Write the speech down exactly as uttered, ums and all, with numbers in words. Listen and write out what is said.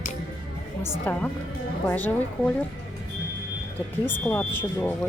Ось так. Бежевий колір. Такий склад чудовий.